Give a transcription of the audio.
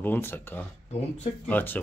Buncek, a? Bunceki. A će.